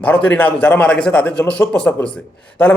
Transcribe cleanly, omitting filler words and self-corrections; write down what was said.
ভারতের এই যারা মারা গেছে তাদের জন্য শোক প্রস্তাব করেছে। তাহলে।